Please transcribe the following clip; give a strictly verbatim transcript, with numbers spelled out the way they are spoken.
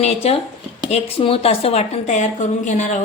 याचं एक स्मूथ असं वाटण तयार करून घेणार आहोत.